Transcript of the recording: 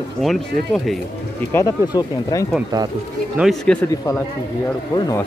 Ônibus e correio. E cada pessoa que entrar em contato, não esqueça de falar que vieram por nós.